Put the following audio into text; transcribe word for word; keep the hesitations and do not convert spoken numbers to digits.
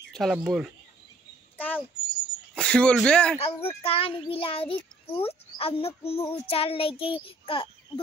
चल अब बोल। का कुछ बोल बे। अब कान बिलारी पूछ अब न मुँह उचाल लेके।